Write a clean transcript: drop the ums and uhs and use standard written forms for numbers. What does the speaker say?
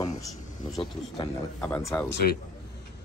Somos nosotros tan avanzados. Sí.